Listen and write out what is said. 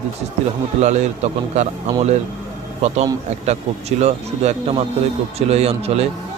চিশতি রহমতুল্লাহ আলাইহির তখনকার আমলের প্রথম একটা কূপ ছিল, শুধু একটা মাত্রই কূপ ছিল এই অঞ্চলে।